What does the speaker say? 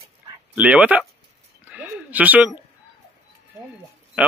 Léa Wata. Chouchoun.